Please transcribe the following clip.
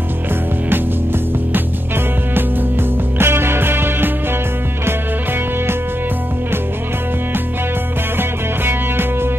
(no speech)